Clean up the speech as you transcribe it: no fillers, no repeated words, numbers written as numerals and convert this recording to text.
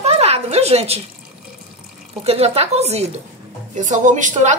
Parado, viu, gente? Porque ele já tá cozido. Eu só vou misturar.